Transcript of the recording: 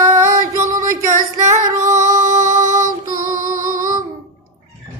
Yolunu gözler oldum.